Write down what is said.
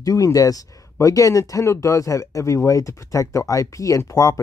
Doing this, but again, Nintendo does have every right to protect their IP and property.